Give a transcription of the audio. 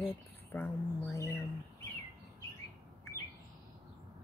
From my